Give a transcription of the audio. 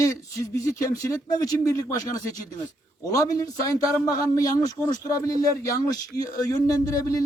Siz bizi temsil etmek için birlik başkanı seçildiniz. Olabilir. Sayın Tarım Bakanı'nı yanlış konuşturabilirler, yanlış yönlendirebilirler.